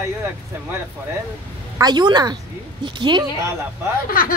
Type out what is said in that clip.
Hay una que se muere por él. ¿Hay una? Sí. ¿Y quién? Está a la par.